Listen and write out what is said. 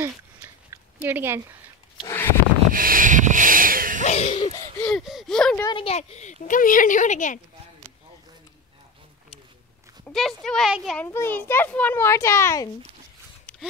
Do it again. No, do it again. Come here, do it again. Just do it again, please. Just one more time.